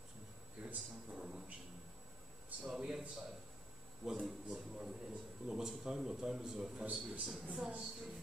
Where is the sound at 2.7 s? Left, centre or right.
Centre.